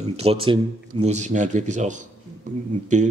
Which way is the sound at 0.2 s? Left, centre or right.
Centre.